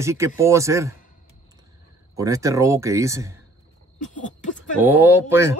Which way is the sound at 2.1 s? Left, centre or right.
Centre.